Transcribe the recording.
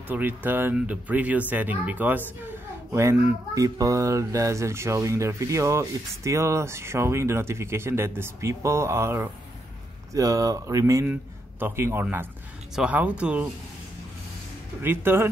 To return the previous setting, because when people doesn't showing their video, it's still showing the notification that these people are remain talking or not. So how to return?